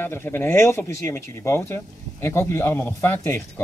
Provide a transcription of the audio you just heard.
Zaterdag hebben heel veel plezier met jullie boten. En ik hoop jullie allemaal nog vaak tegen te komen.